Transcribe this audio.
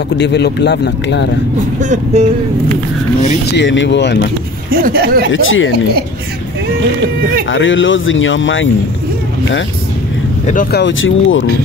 Kudevelop love na Clara. Nuri chieni bwana. Ichieni. Are you losing your mind? Eh? Edoka uchi wuoru.